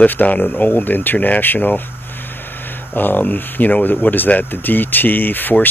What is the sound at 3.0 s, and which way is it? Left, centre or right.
Speech, left.